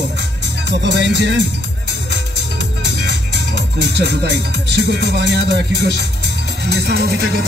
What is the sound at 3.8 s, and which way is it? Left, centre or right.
Music, right.